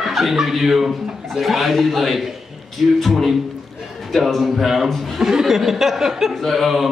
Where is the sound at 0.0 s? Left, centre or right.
Centre.